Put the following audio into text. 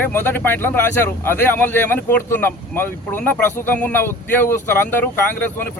మొదటి పాయింట్లను రాశారు. అదే అమలు చేయమని కోరుతున్నాం. ఇప్పుడున్న ప్రస్తుతం ఉన్న ఉద్యోగస్తులందరూ కాంగ్రెస్.